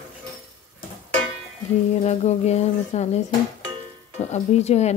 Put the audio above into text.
घी अलग हो गया है मसाले से। तो अभी जो है।